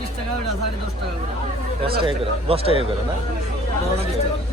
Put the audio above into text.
10 টাকা করে, 10 টাকা করে না?